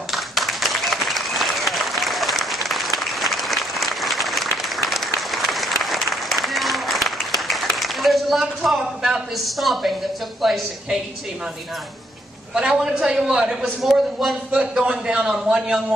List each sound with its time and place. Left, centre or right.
0.1 s applause: centre
10.4 s speech: centre
12.5 s a man's voice: centre